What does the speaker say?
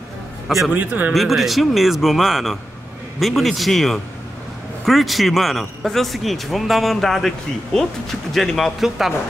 Nossa, bem bonitinho mesmo, né, bonitinho mesmo, mano. Bem bonitinho. Curti, mano. Fazer o seguinte, vamos dar uma andada aqui. Outro tipo de animal que eu tava